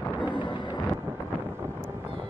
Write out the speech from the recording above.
(no speech)